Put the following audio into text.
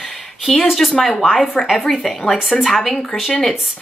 He is just my why for everything. Like, since having Christian, it's